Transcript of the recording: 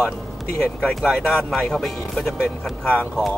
ที่เห็นไกลๆด้านในเข้าไปอีกก็จะเป็นคันทางของ